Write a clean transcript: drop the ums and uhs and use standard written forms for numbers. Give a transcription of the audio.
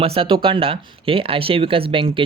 मसातो कांडा हे आशियाई विकास बँकेचे.